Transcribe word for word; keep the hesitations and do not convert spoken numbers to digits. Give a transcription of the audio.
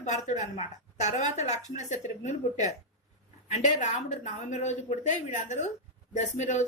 భరతుడు అనమాట. తర్వాత లక్ష్మణ శత్రుఘ్నులు పుట్టారు. అంటే రాముడు నవమి రోజు పుడితే వీళ్ళందరూ దశమి రోజు.